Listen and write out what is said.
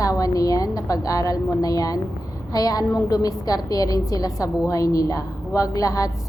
Asawa na yan, napag-aral mo na yan, hayaan mong dumiskarte rin sila sa buhay nila. Huwag lahat.